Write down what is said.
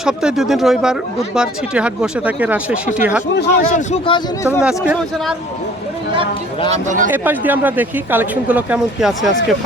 সপ্তাহে দুদিন রবিবার বুধবার সিটি হাট বসে থাকে, রাজশাহী সিটি হাট। চলুন আজকে এ পাশ দিয়ে আমরা দেখি কালেকশনগুলো কেমন কি আছে আজকে।